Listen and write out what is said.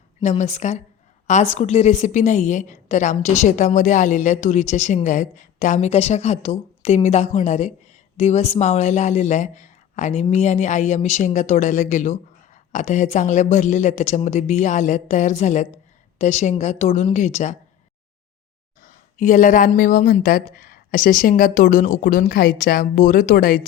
नमस्कार. आज कुठली रेसिपी नाही आहे, तर आमच्या शेतामध्ये आलेल्या तुरीच्या शेंगा आहेत, त्या आम्ही कशा खातो ते मी दाखवणार आहे. दिवस मावळायला आलेला आहे आणि मी आणि आई आम्ही शेंगा तोडायला गेलो. आता ह्या चांगल्या भरलेल्या आहेत, त्याच्यामध्ये बिया आल्यात, तयार झाल्यात. त्या शेंगा तोडून घ्यायच्या. याला रानमेवा म्हणतात. अशा शेंगा तोडून उकडून खायच्या, बोरं तोडायची.